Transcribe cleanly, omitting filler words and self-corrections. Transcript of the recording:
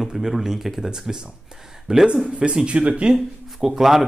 No primeiro link aqui da descrição. Beleza? Fez sentido aqui? Ficou claro?